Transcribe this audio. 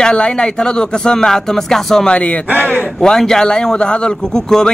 Jeclaa in ay taladu ka soo maaxato maskax Soomaaliyeed. Waan jeclaa in wadahadalku ku kooban.